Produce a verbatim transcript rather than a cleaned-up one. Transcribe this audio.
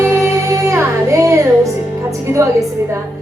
아멘. 같이 기도하겠습니다.